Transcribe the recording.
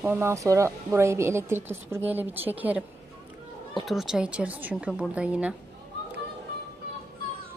Ondan sonra burayı bir elektrikli süpürgeyle bir çekerim. Oturur çay içeriz çünkü burada yine.